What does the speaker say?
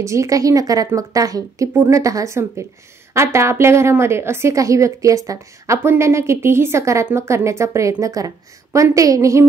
जी काही नकारात्मकता आहे ती पूर्णतः संपेल. आता आपल्या घरामध्ये असे काही व्यक्ती असतात, आपण त्यांना कितीही सकारात्मक करण्याचा प्रयत्न करा पण ते नेहमी.